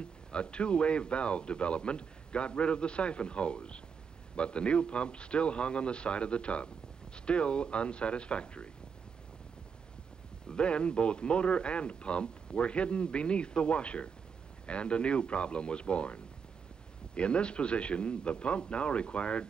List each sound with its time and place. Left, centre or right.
0.3 s speech: left
10.5 s speech: left